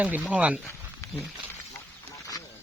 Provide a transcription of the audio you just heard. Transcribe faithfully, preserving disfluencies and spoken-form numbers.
จังสิบ่ฮ้อน